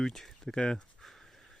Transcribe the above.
Таке.